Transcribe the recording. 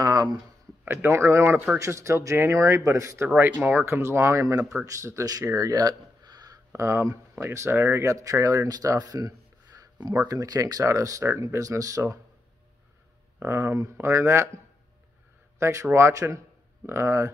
I don't really want to purchase until January, but if the right mower comes along, I'm going to purchase it this year yet. Like I said, I already got the trailer and stuff, and I'm working the kinks out of starting business. So other than that, thanks for watching.